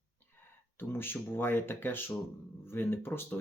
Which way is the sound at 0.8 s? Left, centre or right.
Left.